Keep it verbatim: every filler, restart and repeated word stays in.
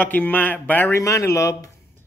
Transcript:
Lucky Ma- Barry Manilow.